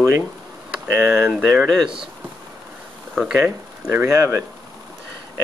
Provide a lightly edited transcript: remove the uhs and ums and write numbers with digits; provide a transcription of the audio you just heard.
Booting, and there it is. Okay, there we have it.